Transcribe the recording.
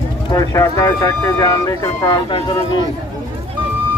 پرشادا چھک کے جان دی کرپالتا کرو جی۔